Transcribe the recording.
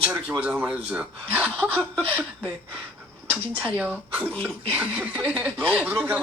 차려 김원장 한번 해주세요. 네. 정신 차려. 우리. 너무 부드럽게 하면.